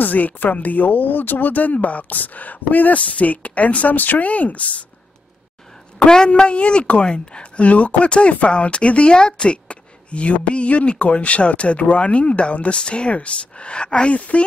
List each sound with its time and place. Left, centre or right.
0.0 s speech: left
4.3 s a woman's voice: left
6.1 s a woman's voice: left
6.5 s speech: left
7.6 s a woman's voice: left
14.1 s a woman's voice: left